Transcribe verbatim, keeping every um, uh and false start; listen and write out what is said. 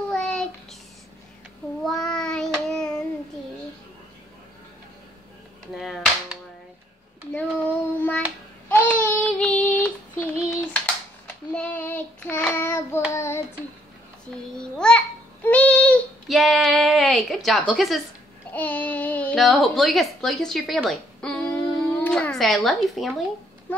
X, Y, and Z. Now I know my A B C's. Next time, what you see what me? Yay! Good job. Blow kisses. A. No, blow your kiss. Blow your kiss to your family. Mm. Say, I love you, family.